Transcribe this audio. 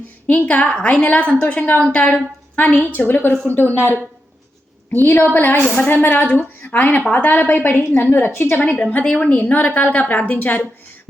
ఇంకా ఆయన ఎలా సంతోషంగా ఉంటాడు అని చెవులు కొరుక్కుంటూ ఉన్నారు. ఈ లోపల యమధర్మరాజు ఆయన పాదాలపై పడి నన్ను రక్షించమని బ్రహ్మదేవుణ్ణి ఎన్నో రకాలుగా ప్రార్థించారు.